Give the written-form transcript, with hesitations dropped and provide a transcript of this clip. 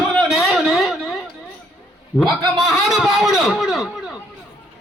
ఒక మహానుభావుడు.